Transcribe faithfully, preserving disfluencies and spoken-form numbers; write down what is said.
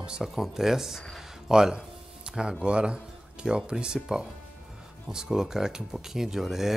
Isso acontece. Olha, agora aqui é o principal. Vamos colocar aqui um pouquinho de orégano.